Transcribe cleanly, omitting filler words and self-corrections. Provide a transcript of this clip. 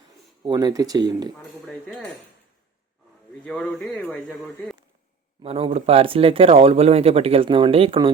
Phone అయితే చేయండి. మనకు ఇప్పుడైతే విజయవాడ ఒకటి, వైజాగ్ ఒకటి. మనం ఇప్పుడు పార్సిల్ అయితే రావులపాలెం అయితే పట్టుకెళ్తున్నామండి. ఇక్కడ.